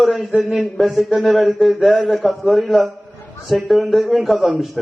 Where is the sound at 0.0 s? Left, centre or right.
Centre.